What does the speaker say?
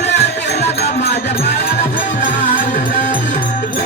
केला ग माझ्या बाळाला.